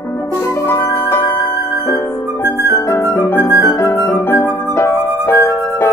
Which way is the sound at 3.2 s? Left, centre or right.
Left.